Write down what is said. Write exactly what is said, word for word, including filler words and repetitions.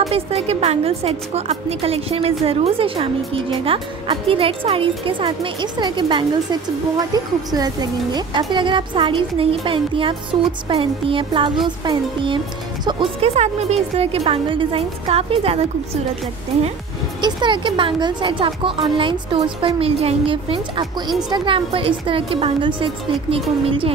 आप इस तरह के बैंगल सेट्स को अपने कलेक्शन में ज़रूर से शामिल कीजिएगा। आपकी रेड साड़ीज़ के साथ में इस तरह के बैंगल सेट्स बहुत ही खूबसूरत लगेंगे। या फिर अगर आप साड़ीज़ नहीं पहनती हैं, आप सूट्स पहनती हैं, प्लाजोज पहनती हैं, तो उसके साथ में भी इस तरह के बैंगल डिज़ाइंस काफ़ी ज़्यादा खूबसूरत लगते हैं। इस तरह के बैंगल सेट्स आपको ऑनलाइन स्टोर्स पर मिल जाएंगे फ्रेंड्स। आपको इंस्टाग्राम पर इस तरह के बैंगल सेट्स देखने को मिल जाएंगे।